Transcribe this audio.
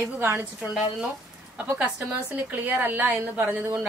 കാണിച്ചിട്ടുണ്ടായിരുന്നു. അപ്പൊ കസ്റ്റമേഴ്സിന് ക്ലിയർ അല്ല എന്ന് പറഞ്ഞതുകൊണ്ടാണ്.